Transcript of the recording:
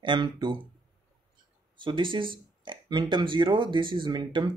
M2. So this is minterm 0, this is minterm